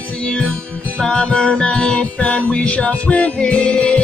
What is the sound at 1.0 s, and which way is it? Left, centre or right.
Music, centre.